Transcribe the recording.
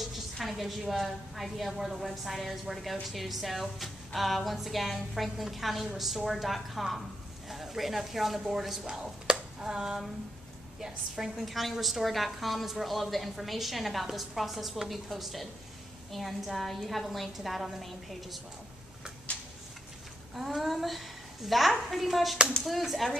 Just kind of gives you an idea of where the website is, where to go to. So once again, franklincountyrestore.com, written up here on the board as well. Yes, franklincountyrestore.com is where all of the information about this process will be posted. And you have a link to that on the main page as well. That pretty much concludes everything.